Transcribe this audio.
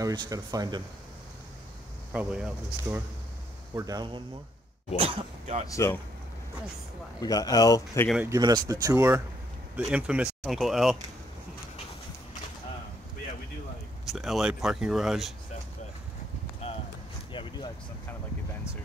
Now we just gotta find him. Probably out this door. Or down one more. Well, so we got L taking it, giving us the tour. The infamous Uncle L. But yeah, we do like it's the LA parking garage. Stuff, but yeah, we do like some kind of like events or.